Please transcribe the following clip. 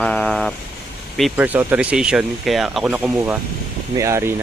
Papers authorization, kaya ako na kumuha, may-ari na.